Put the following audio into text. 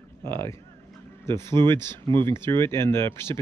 The fluids moving through it and the precipitation.